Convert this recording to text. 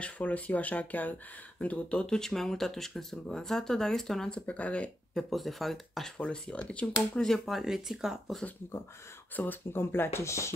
Aș folosi eu așa chiar întru totul, ci mai mult atunci când sunt bronzată, dar este o nuanță pe care pe post de fard aș folosi-o. Deci, în concluzie, palețica pot să vă spun că îmi place și